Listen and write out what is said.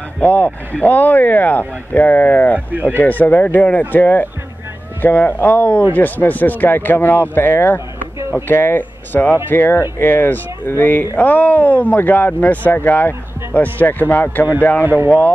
Oh yeah. Yeah. Okay, so they're doing it to it. Coming up. Oh, just missed this guy coming off the air. Okay, so up here is the, oh my God, missed that guy. Let's check him out coming down to the wall.